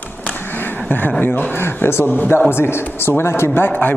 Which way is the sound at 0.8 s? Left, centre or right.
Left.